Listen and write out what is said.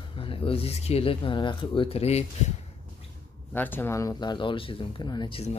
Mana o'zingiz kelib, mana bu yoqqa o'tirib barcha ma'lumotlarni olishingiz mumkin. Mana chizma.